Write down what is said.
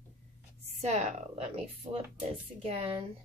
So let me flip this again.